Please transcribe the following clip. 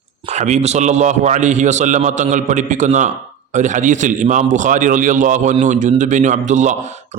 ഹബീബ് സല്ലല്ലാഹു അലൈഹി വസല്ലമ തങ്ങൾ പഠിപ്പിക്കുന്ന ഒരു ഹദീസിൽ ഇമാം ബുഖാരി റളിയല്ലാഹു അൻഹു ജുന്ദുബിൻ അബ്ദുള്ള.